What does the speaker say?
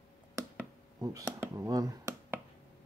Oops, wrong one.